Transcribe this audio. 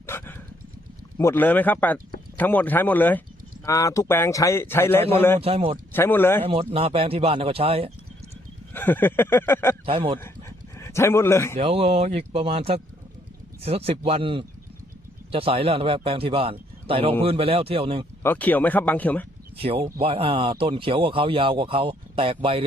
หมดเลยไหมครับแปดทั้งหมดใช้หมดเลยทุกแปลงใช้เลสหมดเลย ใช้หมด ใช้หมดเลย ใช้หมดนาแปลงที่บ้านก็ใช้ ใช้หมด ใช้หมดเลย เดี๋ยวก็อีกประมาณสัก10 วัน จะใส่แล้วนะแปลงที่บ้านใส่รองพื้นไปแล้วเที่ยวหนึ่ง อ๋อเขียวไหมครับบางเขียวไหม เขียวใบต้นเขียวกว่าเขายาวกว่าเขาแตกใบ